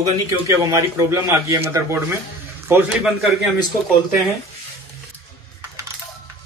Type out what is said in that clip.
होगा नहीं, क्योंकि अब हमारी प्रॉब्लम आ गई है मदरबोर्ड में। फोर्सली बंद करके हम इसको खोलते हैं।